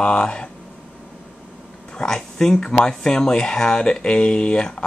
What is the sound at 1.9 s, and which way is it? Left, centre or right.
Speech, centre.